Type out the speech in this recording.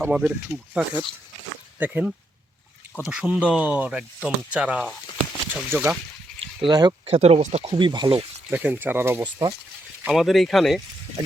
আমাদের ভুট্টা ক্ষেত দেখেন কত সুন্দর একদম চারা ঝকঝকা। তো যাই হোক, ক্ষেতের অবস্থা খুবই ভালো। দেখেন চারার অবস্থা। আমাদের এইখানে।